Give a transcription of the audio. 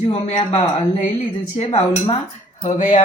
જો અમે આ લઈ લીધું છે બાઉલમાં. હવે.